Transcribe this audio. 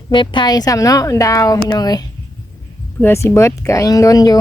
เว็บไทยซ้ำเนาะดาวพี่น้องเอ้ย เพื่อสิเบิดก็ยังโดนอยู่